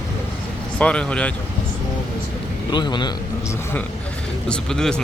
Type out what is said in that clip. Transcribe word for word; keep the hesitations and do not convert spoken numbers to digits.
Фари горять. Друге, вони з- зупинились.